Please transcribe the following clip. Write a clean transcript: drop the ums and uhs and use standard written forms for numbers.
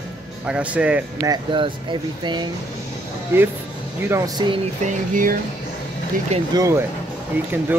Like I said, Matt does everything. If you don't see anything here, he can do it. He can do